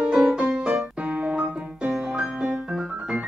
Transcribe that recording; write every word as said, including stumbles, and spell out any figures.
(no speech)